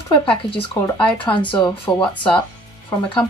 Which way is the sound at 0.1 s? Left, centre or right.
Centre.